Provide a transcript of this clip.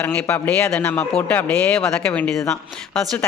இப்போ அப்படியே அதை நம்ம போட்டு அப்படியே வதக்க வேண்டியது தான். ஃபஸ்ட்டு.